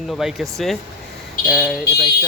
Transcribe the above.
বাইকের চেয়ে এই বাইকটা।